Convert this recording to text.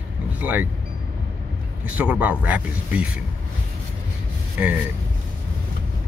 It's like, he's talking about rappers beefing. And